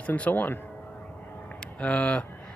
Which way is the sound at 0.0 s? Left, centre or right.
Left.